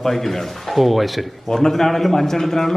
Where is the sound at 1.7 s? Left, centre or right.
Centre.